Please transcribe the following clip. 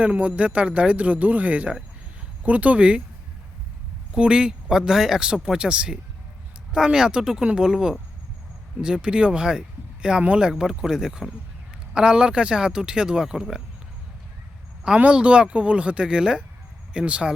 মধ্যে তার দারিদ্র্য দূর হয়ে যায়। কুরতুবী 20 অধ্যায় 185। তা আমি এতটুকুন বলবো যে প্রিয় ভাই, এ আমল একবার করে দেখুন আর আল্লাহর কাছে হাত উঠিয়ে দোয়া করবেন। আমল দোয়া কবুল হতে গেলে ইনশাআল্লাহ।